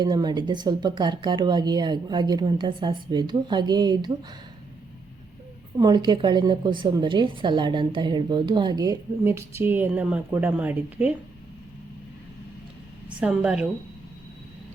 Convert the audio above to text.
ಮಾಡಿದ್ದೆ, ಸ್ವಲ್ಪ ಖಾರ ಖಾರವಾಗಿ ಆಗಿರುವಂಥ ಸಾಸಿವೆದು. ಹಾಗೆ ಇದು ಮೊಳಕೆ ಕಾಳಿನ ಕೋಸಂಬರಿ ಸಲಾಡ್ ಅಂತ ಹೇಳ್ಬೋದು. ಹಾಗೆ ಮಿರ್ಚಿಯನ್ನು ಕೂಡ ಮಾಡಿದ್ವಿ. ಸಾಂಬಾರು.